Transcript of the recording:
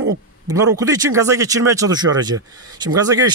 Bunlar okuduğu için gaza geçirmeye çalışıyor aracı. Şimdi gaza.